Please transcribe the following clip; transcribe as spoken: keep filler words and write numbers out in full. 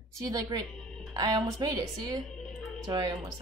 See, like, right, I almost made it, see? So I almost.